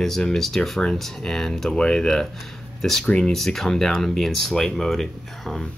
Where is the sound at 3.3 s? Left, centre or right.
Centre.